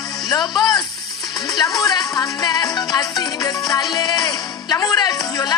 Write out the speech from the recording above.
Le boss, l'amour est amer, acide, salé. L'amour est violent.